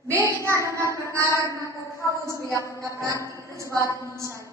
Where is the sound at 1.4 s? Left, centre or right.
Left.